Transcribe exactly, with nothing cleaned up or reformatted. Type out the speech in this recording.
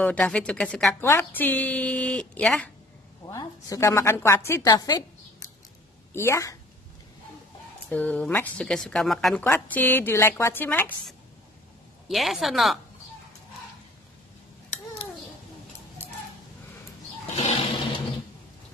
David juga suka kuaci, ya. Suka makan kuaci, David? Iya. Tuh, Max juga suka makan kuaci. Do you like kuaci, Max? Yes or no?